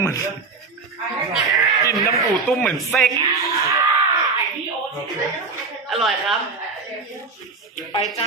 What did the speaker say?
กินน้ำปูตุ้มเหมือนเซ็ก อร่อยครับ ไปจ้า